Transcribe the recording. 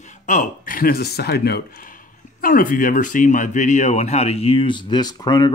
Oh, and as a side note, I don't know if you've ever seen my video on how to use this chronograph.